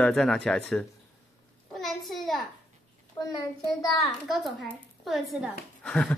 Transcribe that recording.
再拿起来吃。不能吃的，不能吃的，你给我走开！不能吃的。